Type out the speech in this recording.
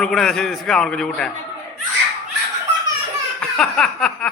கூட அவனுக்கு கொஞ்சம் ஊட்டேன்.